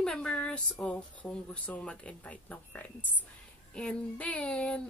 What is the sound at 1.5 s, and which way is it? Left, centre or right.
A woman's voice, left.